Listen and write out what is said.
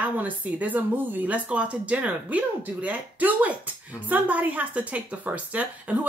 I want to see. There's a movie. Let's go out to dinner. We don't do that. Do it. Mm-hmm. Somebody has to take the first step. And who